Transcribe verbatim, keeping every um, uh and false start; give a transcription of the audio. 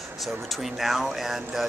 So between now and uh,